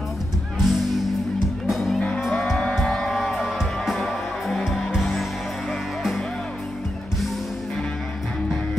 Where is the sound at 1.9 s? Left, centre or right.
Left.